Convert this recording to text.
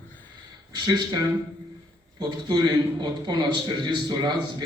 Krzyż ten, pod którym od ponad 40 lat